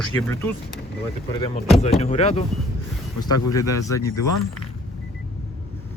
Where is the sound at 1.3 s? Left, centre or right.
Centre.